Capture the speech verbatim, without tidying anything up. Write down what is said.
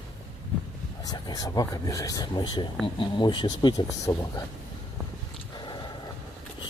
Всяка собака біжить. Мой ще, м- мой ще спить, як собака.